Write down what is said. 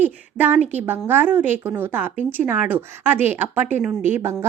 దానికి బంగారు రేకును తాపించినాడు. అదే అప్పటి నుండి బంగారు.